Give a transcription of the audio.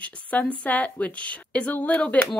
Sunset, which is a little bit more